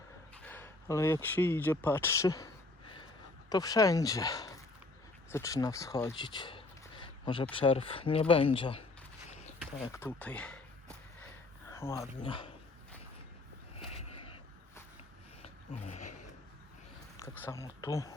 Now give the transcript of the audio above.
Ale jak się idzie, patrzy, to wszędzie zaczyna wschodzić. Może przerw nie będzie. Tak jak tutaj. Ładnie. Tak samo tu.